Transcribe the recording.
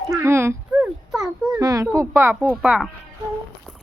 হুম হুম, পুপা পুপা।